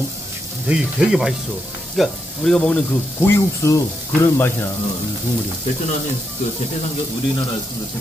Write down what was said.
되게 되게 맛있어. 그러니까 우리가 먹는 그 고기국수 그런 맛이야. 국물이. 베트남의 그 대패 삼겹, 우리나라 그.